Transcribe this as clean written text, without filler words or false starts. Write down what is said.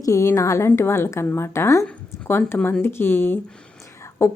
నాలాంటి వాళ్ళకన్నమాట. కొంతమందికి.